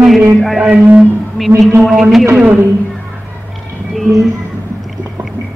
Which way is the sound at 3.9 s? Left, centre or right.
Centre.